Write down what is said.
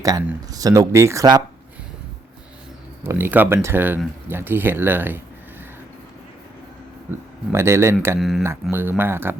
กันสนุกดีครับ วันนี้ก็บันเทิงอย่างที่เห็นเลย ไม่ได้เล่นกันหนักมือมากครับ